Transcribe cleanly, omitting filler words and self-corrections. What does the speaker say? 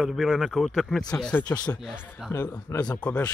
Bila je neka utakmica, seća se, Jeste, da. Ne znam ko beše.